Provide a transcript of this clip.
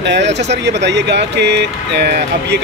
अच्छा सर, ये बताइएगा कि अब ये।